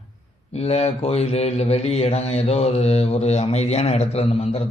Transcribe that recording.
இல்லை கோயில், இல்லை வெளி இடங்க, ஏதோ ஒரு அமைதியான இடத்துல அந்த மந்திரத்தை.